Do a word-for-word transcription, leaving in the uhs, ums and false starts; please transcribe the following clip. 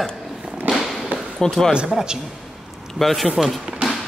Quanto vale? Esse é baratinho. Baratinho quanto?